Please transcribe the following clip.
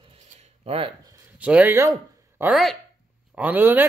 All right. So there you go. All right. On to the next.